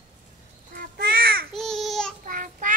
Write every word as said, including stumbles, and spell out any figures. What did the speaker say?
Papa. Papa.